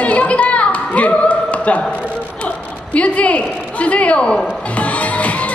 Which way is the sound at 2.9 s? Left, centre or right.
Left.